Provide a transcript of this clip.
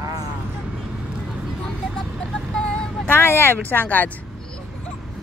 कहाँ आया है वृषांक आज?